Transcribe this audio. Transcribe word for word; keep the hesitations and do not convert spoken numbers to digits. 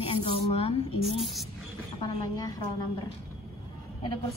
Ini enrollment, ini apa namanya, roll number. Ada kursi.